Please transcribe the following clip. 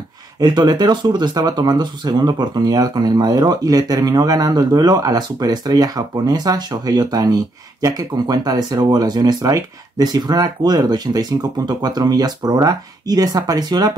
El toletero zurdo estaba tomando su segunda oportunidad con el madero y le terminó ganando el duelo a la superestrella japonesa Shohei Ohtani, ya que con cuenta de 0 bolas y un strike descifró una cúter de 85.4 millas por hora y desapareció la